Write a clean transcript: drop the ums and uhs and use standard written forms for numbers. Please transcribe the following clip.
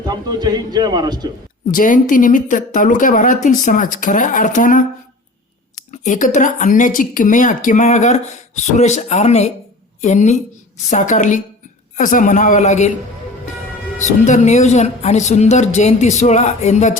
थांबतो. जय हिंद, जय महाराष्ट्र. जयंतीनिमित्त तालुक्याभरातील समाज खऱ्या अर्थानं एकत्र आणण्याची किमया किमयागार सुरेश आरणे यांनी साकारली असं म्हणावं लागेल. सुंदर नियोजन आणि सुंदर जयंती सोहळा यंदाच्या.